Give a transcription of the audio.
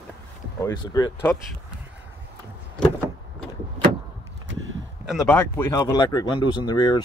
Always a great touch. In the back we have electric windows in the rear as